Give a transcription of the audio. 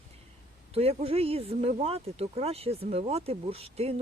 То як уже її змивати, то краще змивати бурштином.